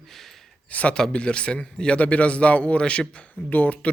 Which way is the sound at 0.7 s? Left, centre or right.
Left.